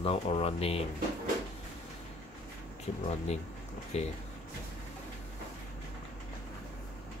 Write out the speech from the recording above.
Now on running. Keep running. Okay.